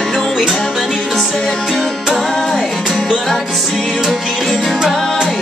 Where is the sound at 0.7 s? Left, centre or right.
Centre.